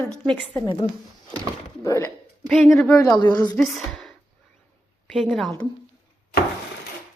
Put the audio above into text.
Gitmek istemedim. Böyle peyniri böyle alıyoruz biz. Peynir aldım.